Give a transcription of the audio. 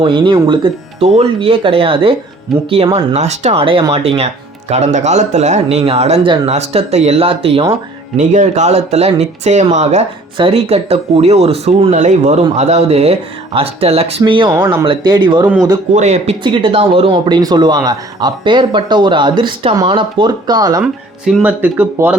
இனி உங்களுக்கு தோல்வியே கிடையாது. முக்கியமாக நஷ்டம் அடைய மாட்டீங்க. கடந்த காலத்தில் நீங்கள் அடைஞ்ச நஷ்டத்தை எல்லாத்தையும் நிகழ்காலத்தில் நிச்சயமாக சரி கட்டக்கூடிய ஒரு சூழ்நிலை வரும். அதாவது அஷ்டலக்ஷ்மியும் நம்மளை தேடி வரும்போது கூரையை பிச்சுக்கிட்டு தான் வரும் அப்படின்னு சொல்லுவாங்க. அப்பேற்பட்ட ஒரு அதிர்ஷ்டமான பொற்காலம் சிம்மத்துக்கு.